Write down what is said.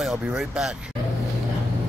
I'll be right back.